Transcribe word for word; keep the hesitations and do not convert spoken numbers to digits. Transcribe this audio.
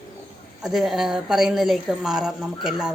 അത് പറയുന്നതിലേക്ക് മാറാം നമുക്കെല്ലാവർക്കും.